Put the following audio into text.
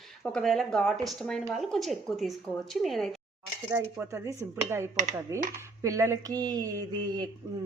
ఒకవేళ ఘాటు ఇష్టమైన వాళ్ళు కొంచెం ఎక్కువ తీసుకోవచ్చు. నేనైతే ఫాస్ట్గా అయిపోతుంది, సింపుల్గా అయిపోతుంది. పిల్లలకి ఇది.